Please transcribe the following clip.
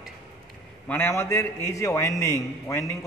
মানে আমাদের এই যে ওয়াইন্ডিং।